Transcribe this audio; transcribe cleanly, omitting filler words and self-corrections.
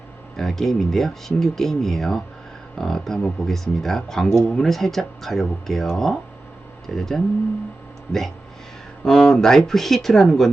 게임인데요. 신규 게임이에요. 또 한번 보겠습니다. 광고 부분을 살짝 가려볼게요. 짜자잔. 네. 나이프 히트라는 건데.